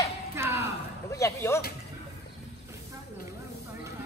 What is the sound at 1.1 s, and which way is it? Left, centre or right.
Speech, centre.